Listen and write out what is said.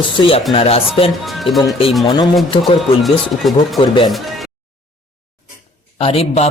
অবশ্যই আপনারা আসবেন এবং এই মনোমুগ্ধকর পরিবেশ উপভোগ করবেন। আরে।